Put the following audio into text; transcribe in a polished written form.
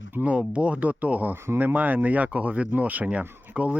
Но Бог до того не має ніякого відношення. Коли